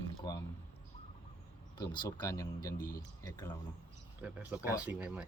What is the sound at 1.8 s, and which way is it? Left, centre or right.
Speech, centre.